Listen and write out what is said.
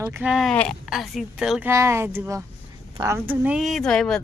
ખાય, આ શીતલ ખાય. જુઓ, ફાવતું નહીં તો.